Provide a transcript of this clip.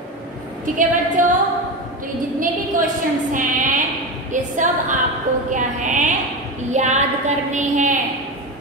ठीक है बच्चों, तो ये जितने भी क्वेश्चंस हैं ये सब आपको क्या है, याद करने हैं।